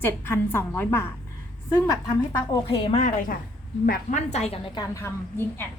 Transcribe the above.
7,200 บาท ซึ่งแบบทำให้ตั๊กโอเคมากเลยค่ะ แบบมั่นใจกับในการทำยิง ad.